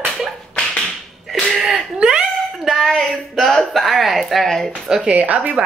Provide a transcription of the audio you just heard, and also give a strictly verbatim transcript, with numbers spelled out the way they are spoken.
This nice. That's all right, all right. Okay, I'll be back.